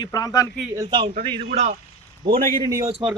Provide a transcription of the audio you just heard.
ఈ ప్రాంతానికి వెళ్తూ ఉంటుంది. ఇది కూడా భువనగిరి నియోజకవర్గం.